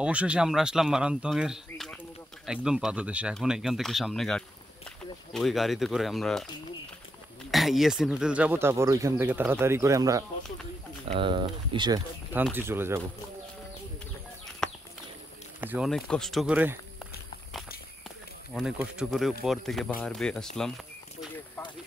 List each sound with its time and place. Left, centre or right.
0.0 s speech: centre
7.5 s speech: centre
14.6 s clip-clop: centre
15.6 s speech: centre
18.5 s speech: centre
20.0 s a sound: centre